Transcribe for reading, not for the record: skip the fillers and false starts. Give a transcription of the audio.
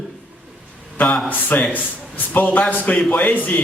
Та секс. З полтавської поезії.